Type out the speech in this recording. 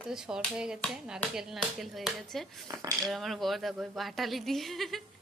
তো শর্ট হয়ে গেছে, নারকেল নারকেল হয়ে গেছে। এবার আমার বর দেখো বাটালি দিয়ে।